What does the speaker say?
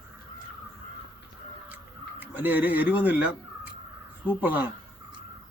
വലിയ എരിവൊന്നുമില്ല, സൂപ്പർ സാധനം.